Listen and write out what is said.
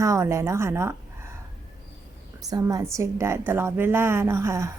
าแหละเนาะค่ะเนาะ สามารถเช็คได้ตลอดเวลาเนาะค่ะ